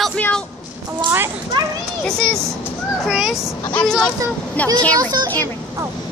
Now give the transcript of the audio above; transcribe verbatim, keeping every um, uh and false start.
Helped me out a lot. This is Chris. He was also no, he was Cameron. Also Cameron. In, oh.